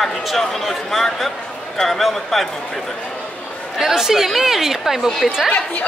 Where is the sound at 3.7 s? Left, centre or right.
Centre.